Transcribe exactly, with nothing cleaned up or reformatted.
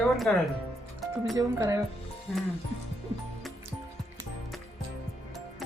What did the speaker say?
जेवण करायला. तुम्ही जेवण करायला. हम्म.